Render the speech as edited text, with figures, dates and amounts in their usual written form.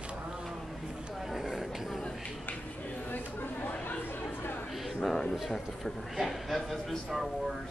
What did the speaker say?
Okay. Now I just have to figure. Yeah, that's been Star Wars.